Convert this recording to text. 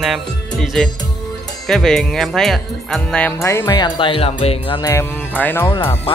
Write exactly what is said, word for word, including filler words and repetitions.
Em Easy. Cái viền em thấy, anh em thấy mấy anh Tây làm viền anh em phải nói là.